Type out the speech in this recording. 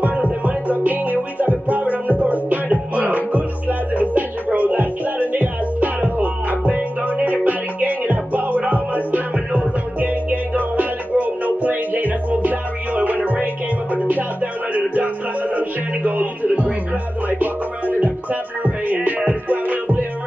That money talking and we talking private, I'm the correspondent. Gucci slides and Versace rolls. I slide a nigga, I slide a hoe. I bang on anybody gang and I ball with all my slime and nose on gang gang on Holly Grove, no plain Jane. I smoke Zario and when the rain came, I put the top down under the dark clouds. I'm shining gold to the great clouds. I might fuck around and drop the top in the rain. That's why we don't play around.